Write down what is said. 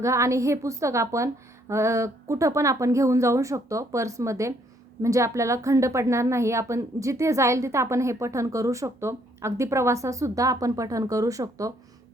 आणि हे पुस्तक आपण कुठं पण आपण घेऊन जाऊ शकतो पर्समध्ये, म्हणजे आपल्याला खंड पडणार नाही. आपण जिथे जाईल तिथे आपण हे पठण करू शकतो. अगदी प्रवासातसुद्धा आपण पठण करू शकतो.